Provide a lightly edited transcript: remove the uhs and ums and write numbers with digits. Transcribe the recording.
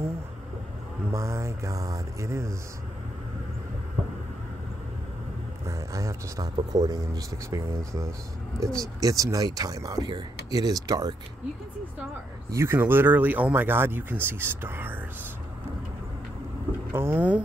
My God, it is. All right, I have to stop recording and just experience this. It's nighttime out here. It is dark. You can see stars. You can literally, oh my God, you can see stars. Oh.